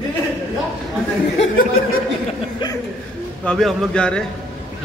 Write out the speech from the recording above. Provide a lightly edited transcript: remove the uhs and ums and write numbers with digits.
तो अभी हम लोग जा रहे हैं।